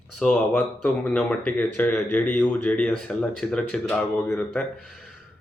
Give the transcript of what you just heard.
So ಅವತ್ತು ಮಟ್ಟಿಗೆ JDU, JDS ಎಲ್ಲ ಛಿದ್ರ ಛಿದ್ರ ಆಗೋಗಿರುತ್ತೆ.